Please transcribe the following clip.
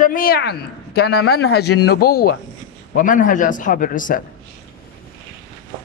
جميعا كان منهج النبوة ومنهج أصحاب الرسالة.